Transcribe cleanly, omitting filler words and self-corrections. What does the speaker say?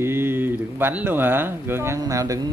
Đựng bánh luôn hả? Rồi ngăn nào đựng.